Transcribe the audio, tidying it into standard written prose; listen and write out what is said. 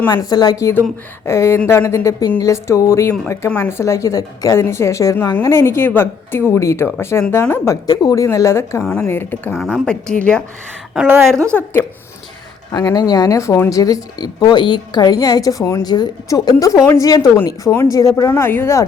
മനസ്സിലാക്കിയതും എന്താണ് ഇതിന്റെ പിന്നിലെ സ്റ്റോറിയും ഒക്കെ മനസ്സിലാക്കിയതൊക്കെ അതിന് ശേഷമായിരുന്നു. അങ്ങനെ എനിക്ക് ഭക്തി കൂടിയിട്ടോ. പക്ഷെ എന്താണ് ഭക്തി കൂടിയെന്നല്ലാതെ നേരിട്ട് കാണാൻ പറ്റിയില്ല എന്നുള്ളതായിരുന്നു സത്യം. അങ്ങനെ ഞാൻ ഫോൺ ചെയ്ത് ഇപ്പോൾ ഈ കഴിഞ്ഞ ആഴ്ച ഫോൺ ചെയ്ത് എന്തോ ഫോൺ ചെയ്യാൻ തോന്നി. ഫോൺ ചെയ്തപ്പോഴാണ് അയ്യോ ഇത്.